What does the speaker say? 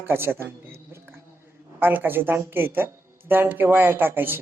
पालकाच्या दांडे आहेत बरं का. पालकाचे दांडके इथं दांडके वाया टाकायचे.